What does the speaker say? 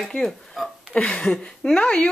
Like you. No, you.